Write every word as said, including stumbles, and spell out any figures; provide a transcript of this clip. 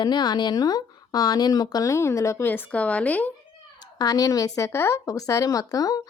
Onion onion ముక్కల్ని ఇందులోకి వేసుకోవాలి. ఆనియన్ వేసాక ఒకసారి మొత్తం.